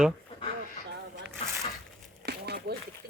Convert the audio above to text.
Ona boş diktim.